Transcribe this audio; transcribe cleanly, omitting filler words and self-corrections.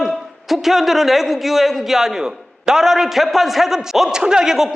국회의원들은 애국이요, 애국이 아니요. 나라를 개판 세금 엄청나게 걷고.